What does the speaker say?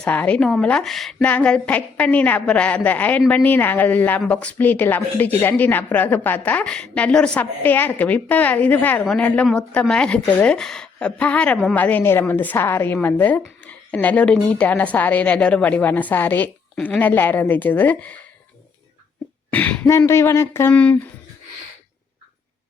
Sorry நார்மலாக நாங்கள் back பண்ணி அப்புறம் அந்த அயன் பண்ணி நாங்கள் எல்லாம் பாக்ஸ் ப்ளீட் எல்லாம் பிடிச்சி தண்டி பிறகு பார்த்தா நல்ல ஒரு சப்பையாக இருக்கும். இப்போ இது பாருங்க, நல்ல மொத்தமாக இருக்குது. பாரமும் அதே நேரம் வந்து சாரியும் வந்து நல்ல ஒரு நீட்டான சாரி, நல்ல ஒரு வடிவான சாரி, நல்லா இருந்துச்சு. நன்றி, வணக்கம்.